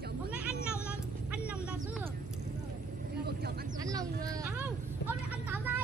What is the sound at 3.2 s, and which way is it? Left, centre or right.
Vehicle, right.